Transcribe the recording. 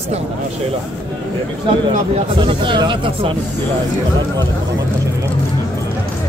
מה השאלה? נשאנו תפילה, התפללנו על אמרתי לך שאני לא מפסיק להתפלל.